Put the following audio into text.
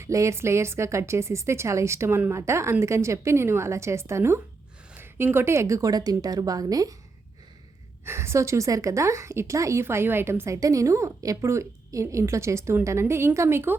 Layers లేయర్స్గా cut చేసి ఇస్తే చాలా ఇష్టం అనమాట. అందుకని చెప్పి నేను అలా చేస్తాను. ఇంకోటి ఎగ్ కూడా తింటారు బాగానే. సో చూసారు కదా, ఇట్లా ఈ 5 ఐటమ్స్ అయితే నేను ఎప్పుడు ఇంట్లో చేస్తూ ఉంటానండి. ఇంకా మీకు